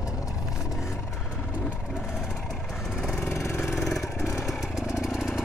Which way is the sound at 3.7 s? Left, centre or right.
Centre.